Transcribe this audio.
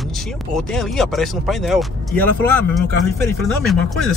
Bonitinho, pô, tem ali, aparece no painel. E ela falou, ah, mas meu carro é diferente. Eu falei, não, mesma coisa.